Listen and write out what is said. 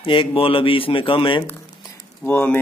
एक बॉल अभी इसमें कम है, वो हमें।